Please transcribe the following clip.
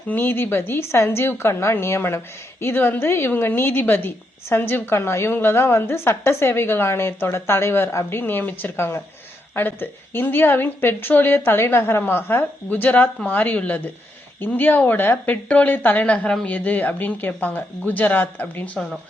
நீதிபதி சஞ்சீவ் கண்ணா நியமனம். இது வந்து இவங்க நீதிபதி சஞ்சீவ் கண்ணா இவங்கள தான் வந்து சட்ட சேவைகள் ஆணையத்தோட தலைவர் அப்படின்னு நியமிச்சிருக்காங்க. அடுத்து இந்தியாவின் பெட்ரோலிய தலைநகரமாக குஜராத் மாறியுள்ளது. இந்தியாவோட பெட்ரோலிய தலைநகரம் எது அப்படின்னு கேட்பாங்க, குஜராத் அப்படின்னு சொல்லணும்.